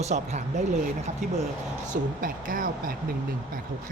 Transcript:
สอบถามได้เลยนะครับที่เบอร์ 08981186